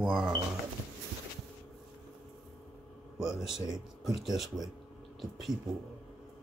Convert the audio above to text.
Are, well, let's say, put it this way, the people.